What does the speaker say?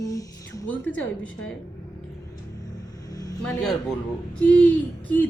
কিছু বলতে চাও এই বিষয়ে? মানে আর বলবো? কি কি?